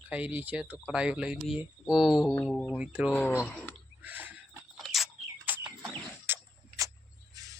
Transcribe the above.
ખાઈ રહી છે, તો કડાઈઓ લઈ લઈએ. ઓહો મિત્રો.